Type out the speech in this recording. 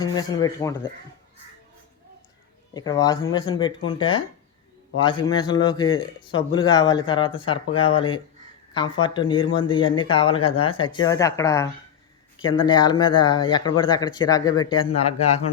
Machine పెట్టుకుంటుంది. ఇక్కడ washing machine పెట్టుకుంటే వాషింగ్ మిషన్లోకి సబ్బులు కావాలి, తర్వాత సర్ఫ్ కావాలి, కంఫర్ట్, నీరు మందు ఇవన్నీ కావాలి కదా. సత్యవతి అక్కడ కింద నేల మీద ఎక్కడ పడితే అక్కడ చిరాగ్గా పెట్టేస్తుంది. అలా కాకుండా.